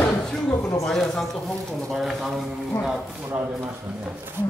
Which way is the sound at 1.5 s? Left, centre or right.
Left.